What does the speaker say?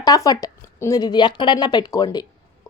ఫటాఫట్ మీరు ఇది ఎక్కడన్నా పెట్టుకోండి.